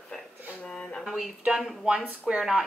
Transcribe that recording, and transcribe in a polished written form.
Perfect. And then we've done one square knot.